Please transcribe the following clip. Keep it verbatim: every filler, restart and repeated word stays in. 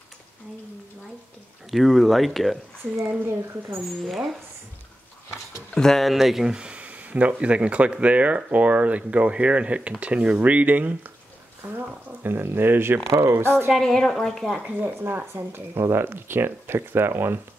I like it. You like it. So then they would click on this. Then they can, no, they can click there, or they can go here and hit continue reading. Oh. And then there's your post. Oh, Daddy, I don't like that 'cause it's not centered. Well, that you can't pick that one.